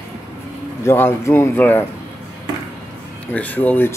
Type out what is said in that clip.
Da aggiungere le sue.